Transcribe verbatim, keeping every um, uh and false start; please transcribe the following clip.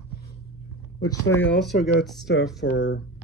Which they also got stuff for.